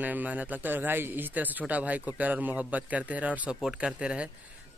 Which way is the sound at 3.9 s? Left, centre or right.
Centre.